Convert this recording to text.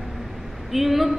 Rimwe.